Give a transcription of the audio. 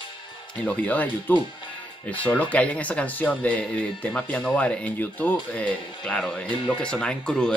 en los videos de YouTube. El solo que hay en esa canción de tema Piano Bar en YouTube, claro, es lo que sonaba en crudo.